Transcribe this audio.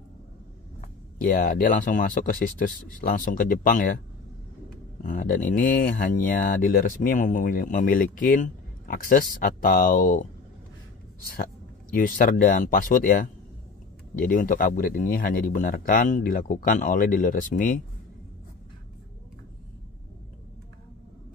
Ya, dia langsung masuk ke situs, langsung ke Jepang ya. Nah, dan ini hanya dealer resmi yang memiliki akses atau user dan password ya. Jadi untuk upgrade ini hanya dibenarkan dilakukan oleh dealer resmi.